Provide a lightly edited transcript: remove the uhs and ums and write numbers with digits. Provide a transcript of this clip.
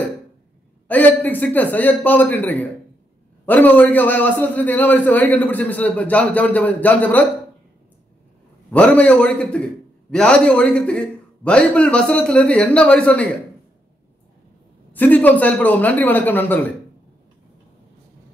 I hate sickness, I hate பாவர்ட்டின்றீங்க. வறுமை ஒழிக்க வசனத்திலிருந்து என்ன வழி கண்டுபிடிச்ச மிஸ்டர் ஜான் ஜெபராஜ்? வறுமையை ஒழிக்கிறதுக்கு, வியாதியை ஒழிக்கிறதுக்கு பைபிள் வசனத்திலிருந்து என்ன வழி சொன்னீங்க? சிந்திப்போம், செயல்படுவோம். நன்றி, வணக்கம் நண்பர்களே.